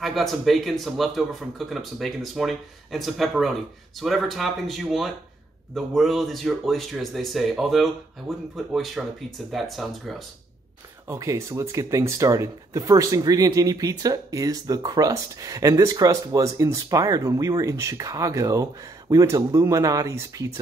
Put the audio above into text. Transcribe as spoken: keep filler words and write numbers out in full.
I've got some bacon, some leftover from cooking up some bacon this morning, and some pepperoni. So whatever toppings you want, the world is your oyster, as they say. Although I wouldn't put oyster on a pizza, that sounds gross. Okay, so let's get things started. The first ingredient in any pizza is the crust, and this crust was inspired when we were in Chicago. We went to Lou Malnati's Pizza.